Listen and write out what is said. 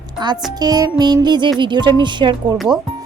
আজকে মেইনলি যে ভিডিওটা আমি শেয়ার করব,